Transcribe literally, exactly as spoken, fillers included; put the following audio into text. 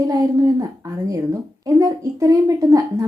എന്ന് അറിഞ്ഞിരുന്നു. എന്നാൽ ഇത്രയും പെട്ടെന്ന്.